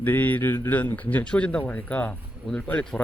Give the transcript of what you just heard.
내일은 굉장히 추워진다고 하니까 오늘 빨리 돌아.